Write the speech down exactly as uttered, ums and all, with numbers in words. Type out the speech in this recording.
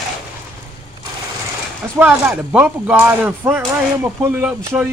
That's why I got the bumper guard in front right here. I'm gonna pull it up and show you.